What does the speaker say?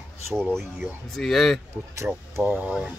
Solo io. Sì, eh. Purtroppo.